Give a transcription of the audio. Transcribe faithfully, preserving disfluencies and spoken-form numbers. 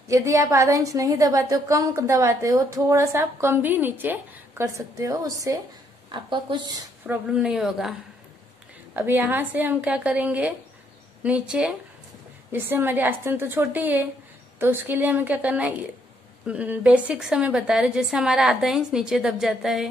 यदि आप आधा इंच नहीं दबाते हो, कम दबाते हो, थोड़ा सा आप कम भी नीचे कर सकते हो, उससे आपका कुछ प्रॉब्लम नहीं होगा। अब यहाँ से हम क्या करेंगे, नीचे, जिससे हमारी आस्तीन तो छोटी है तो उसके लिए हमें क्या करना है, बेसिक समय बता रहे, जैसे हमारा आधा इंच नीचे दब जाता है।